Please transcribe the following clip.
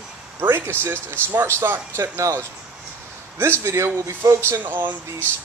brake assist, and SmartStop technology. This video will be focusing on the